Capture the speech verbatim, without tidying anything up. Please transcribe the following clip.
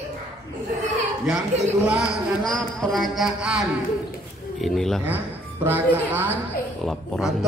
Yang kedua adalah peragaan. Inilah ya, peragaan laporan.